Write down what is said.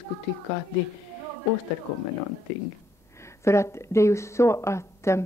Skulle tycka att de åstadkommer någonting. För att det är ju så att.